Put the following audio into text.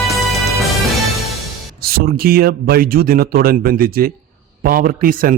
സ്വർഗീയ ബൈജു ദിനത്തോടനുബന്ധിച്ച് പാവറട്ടി സെന്റ്.